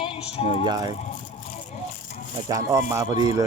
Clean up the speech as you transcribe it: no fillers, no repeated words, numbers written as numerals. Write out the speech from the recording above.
เนี่ยยาย อาจารย์อ้อมมาพอดีเลย